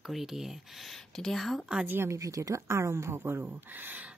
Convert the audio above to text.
কৰি দিয়ে। তেতিয়া আহক, আজি আমি ভিডিঅ'টো আৰম্ভ কৰোঁ।